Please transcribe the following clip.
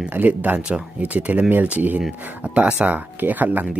Alet dan chu hiche thilha melchih hin atahsa keh khat lang